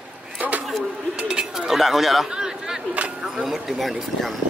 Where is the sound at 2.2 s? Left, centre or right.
Centre.